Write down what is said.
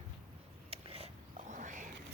โอ้ย